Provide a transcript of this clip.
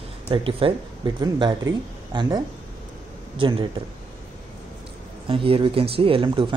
Rectifier between battery and a generator. And here we can see LM25